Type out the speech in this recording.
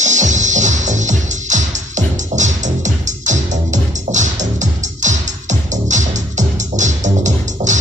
(no speech)